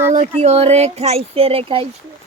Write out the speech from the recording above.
বলো কি ওরে খাইছে রে খাইছে।